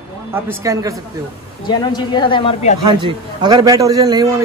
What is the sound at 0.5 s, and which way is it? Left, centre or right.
Speech, centre.